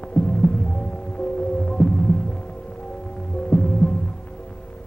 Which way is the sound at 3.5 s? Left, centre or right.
Left.